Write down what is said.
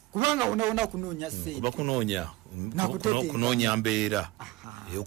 Kubanga wona wona kunoonya ssente. Kuba kunoonya mbeera.